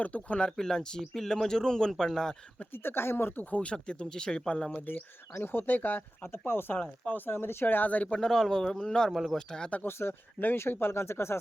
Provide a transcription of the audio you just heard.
मरतूक होणार पिल्लांची, पिल्लं म्हणजे रुंगून पडणार. मग तिथं काही मरतूक होऊ शकते तुमची शेळीपालनामध्ये. आणि होतंय का, आता पावसाळा आहे, पावसाळ्यामध्ये शेळ्या आजारी पडणं नॉर्मल गोष्ट आहे. आता कसं नवीन शेळीपालकांचं कसं.